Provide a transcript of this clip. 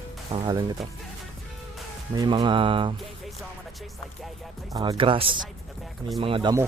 Pangalan nito. May mga grass, may mga damo.